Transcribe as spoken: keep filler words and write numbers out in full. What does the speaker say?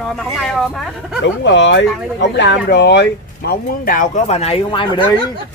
Rồi mà không ai ôm hết. Đúng rồi, ông làm rồi mà ông muốn đào cỡ bà này không ai mà đi.